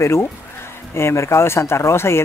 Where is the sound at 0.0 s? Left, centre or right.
Left.